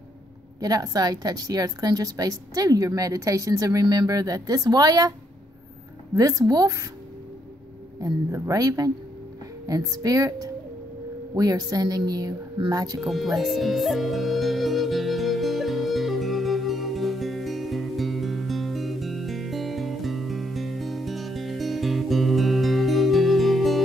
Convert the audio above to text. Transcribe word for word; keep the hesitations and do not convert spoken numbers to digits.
Get outside, touch the earth, cleanse your space, do your meditations, and remember that this Waya, this wolf, and the raven, and spirit, we are sending you magical blessings.